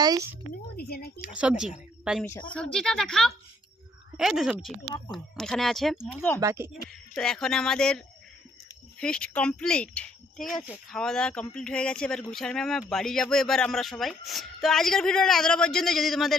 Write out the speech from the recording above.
সবজি পাঁচ মিশাল। সবজিটা দেখাও। এই তো সবজি এখানে আছে বাকি। তো এখন আমাদের ফিস্ট কমপ্লিট, ঠিক আছে, খাওয়া দাওয়া কমপ্লিট হয়ে গেছে। এবার গুছানো আমরা বাড়ি যাবো এবার আমরা সবাই। তো আজকের ভিডিওটা এতটা পর্যন্ত। যদি তোমাদের